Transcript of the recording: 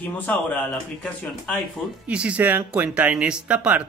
Ahora a la aplicación iFood y si se dan cuenta en esta parte